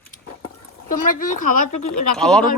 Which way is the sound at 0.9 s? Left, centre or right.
Left.